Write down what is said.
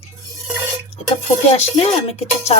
এটা ফুটে আসলে আমি কিছু চাল।